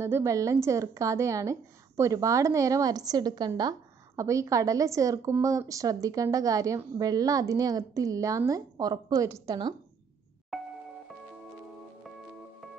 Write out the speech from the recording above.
വെള്ളം ചേർക്കാതെയാണ്. അപ്പോൾ ഒരുപാട് നേരം അരച്ചെടുക്കണ്ട. അപ്പോൾ ഈ കടല ചേർക്കുമ്പോൾ ശ്രദ്ധിക്കേണ്ട കാര്യം, വെള്ളം അതിനകത്തില്ലാന്ന് ഉറപ്പ് വരുത്തണം.